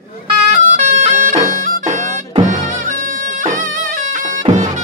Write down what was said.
(no speech)